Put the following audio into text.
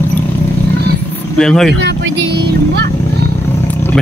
Yang hoy. Hindi na pwede lumba.